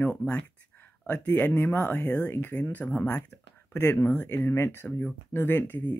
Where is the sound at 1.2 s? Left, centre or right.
Left.